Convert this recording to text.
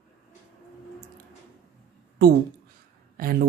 2 and.